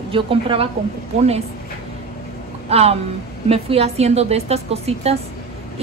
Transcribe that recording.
Yo compraba con cupones. Me fui haciendo de estas cositas.